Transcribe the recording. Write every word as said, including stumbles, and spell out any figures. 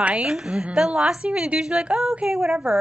Mm-hmm. The last thing you're gonna do is be like, oh, okay, whatever.